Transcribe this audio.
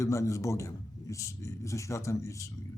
Pojednanie z Bogiem i ze światem, i z